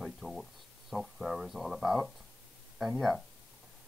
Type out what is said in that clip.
What software is all about. And yeah.